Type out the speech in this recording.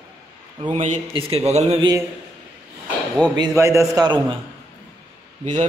Room है ये, इसके बगल में भी है, वो 20 बाई 10 का रूम है, 20 बाई।